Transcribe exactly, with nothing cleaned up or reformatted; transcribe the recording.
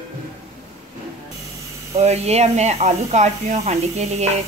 और ये अब मैं आलू काट रही हूँ हांडी के लिए।